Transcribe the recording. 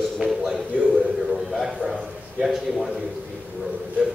Look like you and have your own background. You actually want to be with people who are a little different.